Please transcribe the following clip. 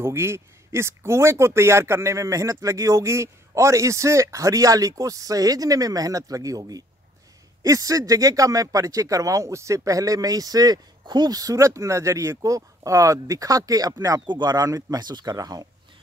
होगी, इस कुएं को तैयार करने में मेहनत लगी होगी और इस हरियाली को सहेजने में मेहनत लगी होगी। इस जगह का मैं परिचय करवाऊं उससे पहले मैं इस खूबसूरत नज़रिए को दिखा के अपने आप को गौरवान्वित महसूस कर रहा हूं।